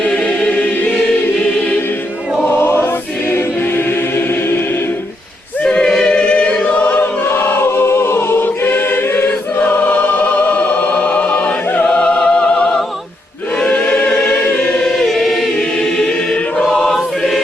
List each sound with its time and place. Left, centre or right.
0.0 s choir: centre
3.3 s choir: left
5.6 s choir: centre
11.9 s music: centre
13.7 s choir: left; by 17.4 s centre